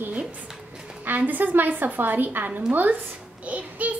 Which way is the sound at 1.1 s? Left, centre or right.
Right.